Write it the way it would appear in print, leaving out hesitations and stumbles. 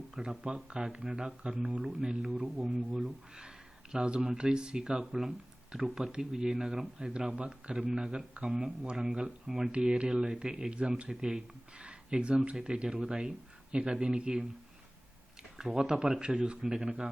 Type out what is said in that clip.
కడప, కాకినాడ, కర్నూలు, నెల్లూరు, ఒంగోలు, రాజమండ్రి, శ్రీకాకుళం, తిరుపతి, విజయనగరం, హైదరాబాద్, కరీంనగర్, ఖమ్మం, వరంగల్ వంటి ఏరియాల్లో అయితే ఎగ్జామ్స్ అయితే జరుగుతాయి. ఇక దీనికి రోత పరీక్ష చూసుకుంటే కనుక.